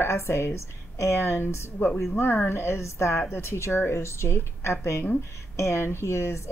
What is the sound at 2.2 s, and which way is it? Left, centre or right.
Speech, left.